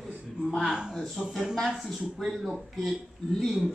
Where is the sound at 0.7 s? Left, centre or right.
Centre.